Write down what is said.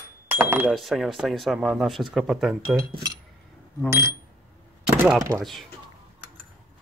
Jak widać, senior Stanisław ma na wszystko patenty. No. Zapłać.